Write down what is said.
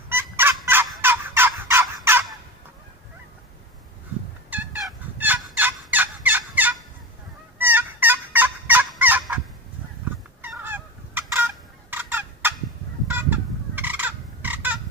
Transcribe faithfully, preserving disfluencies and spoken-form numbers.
(no speech)